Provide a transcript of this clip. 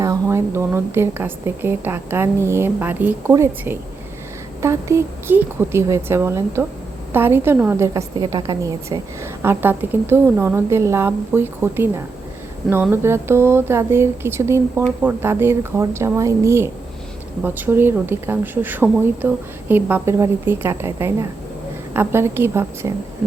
না হয় ননদদের কাছ থেকে টাকা নিয়ে বাড়ি করেছেই, তাতে কি ক্ষতি হয়েছে বলেন তো? তারই তো ননদের কাছ থেকে টাকা নিয়েছে, আর তাতে কিন্তু ননদের লাভ বই ক্ষতি না। ননদরা তো তাদের কিছুদিন পর পর তাদের ঘর জামাই নিয়ে বছরের অধিকাংশ সময় তো এই বাপের বাড়িতেই কাটায়, তাই না? আপনারা কি ভাবছেন?